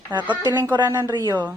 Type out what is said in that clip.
Kupti lingkuranan, Rio.